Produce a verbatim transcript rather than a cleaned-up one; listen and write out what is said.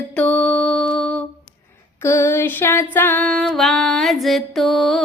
तो कशाचा वाजतो?